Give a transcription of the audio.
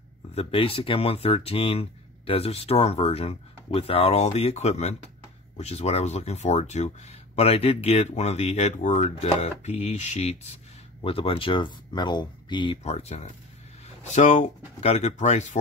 The basic M113 Desert Storm version without all the equipment, which is what I was looking forward to. But I did get one of the Eduard PE sheets with a bunch of metal PE parts in it. So, got a good price for